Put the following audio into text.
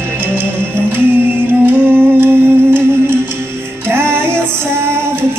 Panginoon, dahil sa.